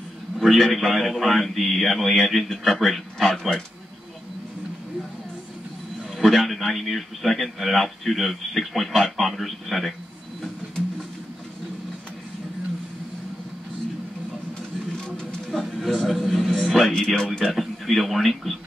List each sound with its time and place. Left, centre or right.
0.4 s a sound: centre
0.7 s a man's voice: centre
6.1 s a man's voice: centre
15.8 s a man's voice: centre
16.9 s speech: centre
17.4 s a man's voice: centre